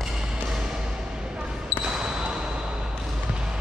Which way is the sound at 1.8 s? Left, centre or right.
Centre.